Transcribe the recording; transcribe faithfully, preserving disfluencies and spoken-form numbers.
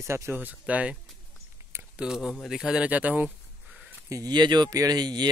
हिसाब से हो सकता है। तो मैं दिखा देना चाहता हूँ, ये जो पेड़ है ये।